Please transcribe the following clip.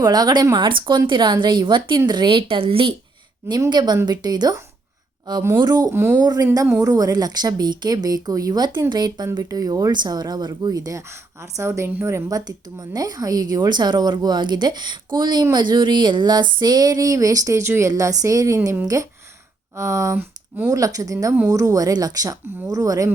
ಒಳಗಡೆ ಮಾಡಿಸ್ಕೊತೀರಾ ಅಂದರೆ ಇವತ್ತಿನ ರೇಟಲ್ಲಿ ನಿಮಗೆ ಬಂದುಬಿಟ್ಟು ಇದು 3ರಿಂದ 3.5 ಲಕ್ಷ ಬೇಕೇ ಬೇಕು. ಇವತ್ತಿನ ರೇಟ್ ಬಂದುಬಿಟ್ಟು 7,000ವರೆಗೂ ಇದೆ. 6,880 ಇತ್ತು ಮೊನ್ನೆ, ಈಗ 7,000ವರೆಗೂ ಆಗಿದೆ. ಕೂಲಿ ಮಜೂರಿ ಎಲ್ಲ ಸೇರಿ, ವೇಸ್ಟೇಜು ಎಲ್ಲ ಸೇರಿ ನಿಮಗೆ 3 ಲಕ್ಷದಿಂದ 3.5 ಲಕ್ಷ, ಮೂರುವರೆ.